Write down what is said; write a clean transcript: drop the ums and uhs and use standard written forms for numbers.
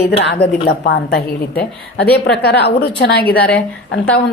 ಇದ್ರೆ ಆಗೋದಿಲ್ಲಪ್ಪ ಅಂತ ಹೇಳಿದ್ದೆ. ಅದೇ ಪ್ರಕಾರ ಅವರು ಚೆನ್ನಾಗಿದ್ದಾರೆ ಅಂತ ಒಂದು.